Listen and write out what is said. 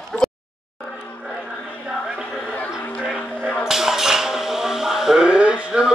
Race nummer.